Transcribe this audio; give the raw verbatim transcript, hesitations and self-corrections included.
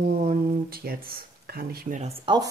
Und jetzt kann ich mir das auf.